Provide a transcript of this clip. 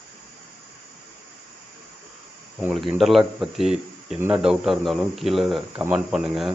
உங்களுக்கு இன்டர்லாக் பற்றி என்ன டவுட்டாக இருந்தாலும் கீழே கமெண்ட் பண்ணுங்கள்.